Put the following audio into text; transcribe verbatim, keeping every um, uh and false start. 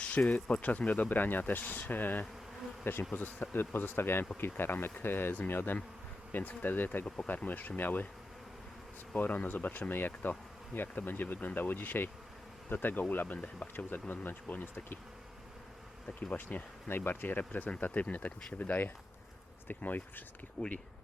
Przy, podczas miodobrania też, e, też im pozosta- pozostawiałem po kilka ramek e, z miodem, więc wtedy tego pokarmu jeszcze miały sporo. No zobaczymy, jak to, jak to będzie wyglądało dzisiaj. Do tego ula będę chyba chciał zaglądnąć, bo on jest taki, taki właśnie najbardziej reprezentatywny, tak mi się wydaje, z tych moich wszystkich uli.